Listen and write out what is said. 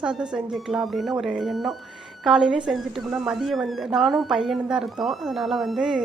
சாதம் செஞ்சுக்கலாம் அப்படின்னு ஒரு எண்ணம். காலையிலே செஞ்சுட்டோம்னா மதியம் வந்து நானும் பையனும் தான் இருந்தோம். அதனால் வந்து.